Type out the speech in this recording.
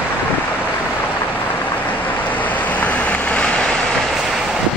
(no speech)